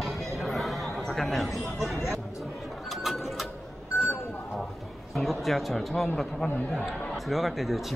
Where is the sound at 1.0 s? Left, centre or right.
Centre.